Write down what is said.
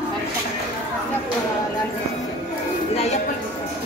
ఇది అయ్యప్పలు.